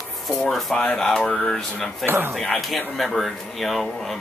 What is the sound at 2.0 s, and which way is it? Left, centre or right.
Speech, right.